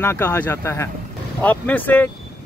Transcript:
कहा जाता है। आप में से